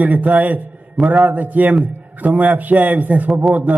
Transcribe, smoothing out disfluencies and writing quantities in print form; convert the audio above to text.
Летает. Мы рады тем, что мы общаемся свободно.